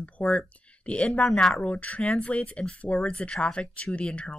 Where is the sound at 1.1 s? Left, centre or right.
Centre.